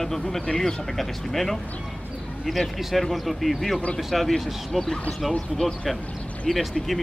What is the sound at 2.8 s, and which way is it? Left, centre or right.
Speech, centre.